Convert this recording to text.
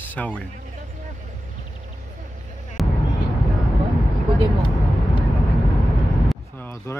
シャウエン。ここでも。さあ、ドラ